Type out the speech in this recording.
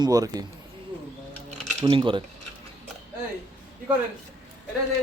আর কি টিউনিং করে। এই কি করেন এটা?